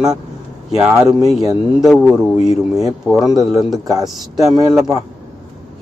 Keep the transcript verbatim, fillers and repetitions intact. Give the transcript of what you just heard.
யாருமே எந்த ஒரு உயிருமே பிறந்ததுலேருந்து கஷ்டமே இல்லைப்பா.